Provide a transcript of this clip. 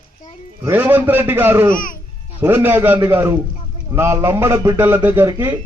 రేవంత్ రెడ్డి గారు, సోనియా గాంధీ గారు నా లంబడ బిడ్డల దగ్గరికి.